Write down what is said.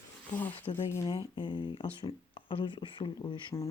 Bu haftada yine aruz usul uyuşumunu.